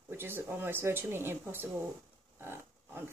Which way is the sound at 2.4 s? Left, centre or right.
Right.